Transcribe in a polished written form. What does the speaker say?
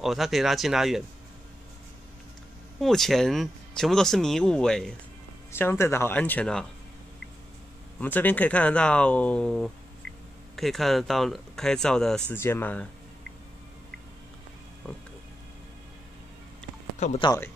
哦，它可以拉近拉远。目前全部都是迷雾诶，相对的好安全啊。我们这边可以看得到开造的时间吗？看不到诶。